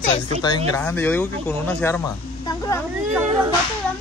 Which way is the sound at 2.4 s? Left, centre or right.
Centre.